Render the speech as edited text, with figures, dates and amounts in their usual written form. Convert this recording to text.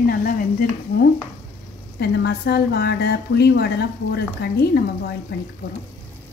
நல்லா வெந்திருக்கும். இப்போ இந்த மசால் வாடை, புளி வாடைலாம் போகிறதுக்காண்டி நம்ம பாயில் பண்ணிக்க போகிறோம்.